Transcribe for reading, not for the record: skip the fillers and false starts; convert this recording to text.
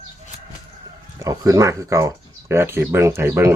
เอาขึ้นมาคือเก่าแต่ที่เบิ้งให้เบิ้ง